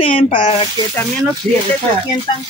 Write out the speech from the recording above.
Para que también los clientes se sientan.